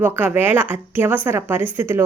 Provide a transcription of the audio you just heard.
ఒకవేళ అత్యవసర పరిస్థితిలో.